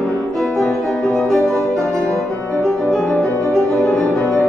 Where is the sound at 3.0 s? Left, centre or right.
Centre.